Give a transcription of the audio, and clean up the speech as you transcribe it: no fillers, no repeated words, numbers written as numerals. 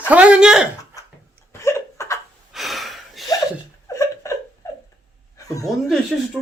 사장님! 너 뭔데 실수.